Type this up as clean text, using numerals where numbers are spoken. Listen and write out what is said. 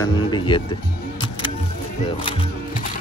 Un billete. Pero.